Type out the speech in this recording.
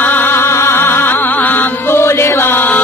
Volela.